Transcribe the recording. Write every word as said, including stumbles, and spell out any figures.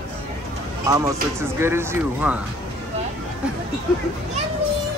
Almost looks as good as you, huh?